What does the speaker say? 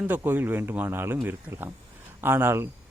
எந்த கோயில் வேண்டுமானாலும் இருக்கலாம். ஆனால்